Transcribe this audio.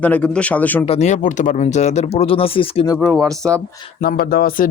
আপনারা কিন্তু সাজেশনটা নিয়ে পড়তে পারবেন। যাদের প্রয়োজন আছে স্ক্রিনের উপরে হোয়াটসঅ্যাপ নাম্বার দেওয়া আছে।